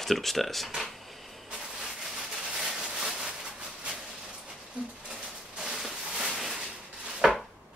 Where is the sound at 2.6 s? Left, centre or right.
Centre.